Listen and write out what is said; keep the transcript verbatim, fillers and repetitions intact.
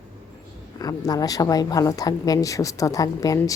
আপনারা সবাই ভালো থাকবেন, সুস্থ থাকবেন।